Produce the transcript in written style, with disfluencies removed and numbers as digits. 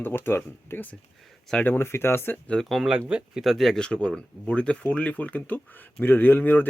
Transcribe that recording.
পড়তে পারবেন, ঠিক আছে? সাইডে মনে ফিতা আছে, যাদের কম লাগবে ফিতা দিয়ে অ্যাডজাস্ট করে পরবেন। বডিতে ফুললি ফুল কিন্তু mirror, real mirror.